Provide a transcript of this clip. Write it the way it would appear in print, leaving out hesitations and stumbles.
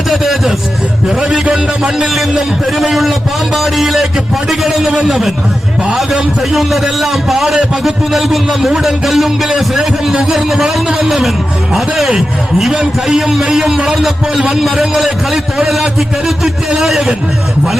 തേജസ്. പിറവി കൊണ്ട മണ്ണിൽ നിന്നും പെരുമയുള്ള പാമ്പാടിയിലേക്ക് പടികടന്നു വന്നവൻ. പാകം ചെയ്യുന്നതെല്ലാം പാടെ പകുത്തു നൽകുന്ന മൂടൻ കല്ലുങ്കിലെ സ്നേഹം നുകർന്നു വളർന്നു വന്നവൻ. അതെ, ഇവൻ കയ്യും മെയ്യും വളർന്നപ്പോൾ വൻമരങ്ങളെ കളിത്തോഴലാക്കി കരുത്തുറ്റിയ നായകൻ.